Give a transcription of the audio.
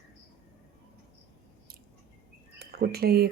कुठल्याही.